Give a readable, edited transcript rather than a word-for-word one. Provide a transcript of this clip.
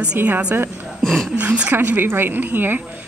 He has it. It's going to be right in here.